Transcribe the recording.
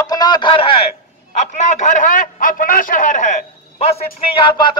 अपना घर है, अपना घर है, अपना शहर है, बस इतनी याद बात।